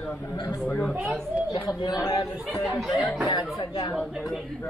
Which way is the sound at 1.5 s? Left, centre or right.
Left.